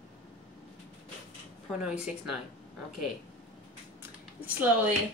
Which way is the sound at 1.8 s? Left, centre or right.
Centre.